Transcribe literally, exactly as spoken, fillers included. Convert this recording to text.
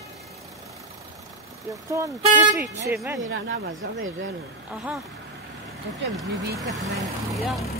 Jel to on priviče meni? Ne svira nama, zove ženu. Aha. To će mi vikat mene. Ja.